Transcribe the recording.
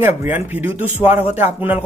Everyone, ভিডিঅ'টো চোৱাৰ আগতে আপোনালোকক।